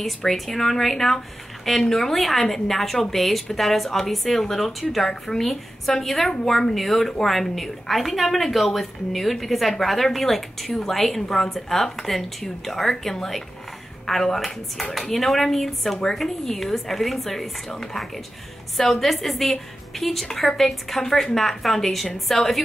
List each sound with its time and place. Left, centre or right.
0.0 s a woman's voice: centre
18.8 s a woman's voice: centre